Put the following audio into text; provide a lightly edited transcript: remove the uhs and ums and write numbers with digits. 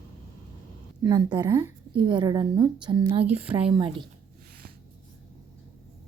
ನಂತರ ಇವೆರಡನ್ನು ಚೆನ್ನಾಗಿ ಫ್ರೈ ಮಾಡಿ.